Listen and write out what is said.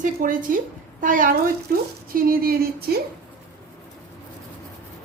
করেছি, তাই আরও একটু চিনি দিয়ে দিচ্ছি।